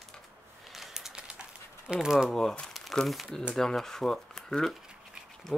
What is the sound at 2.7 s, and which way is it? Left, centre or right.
Speech, centre.